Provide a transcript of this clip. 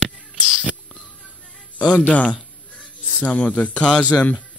Onda, samo da kažem.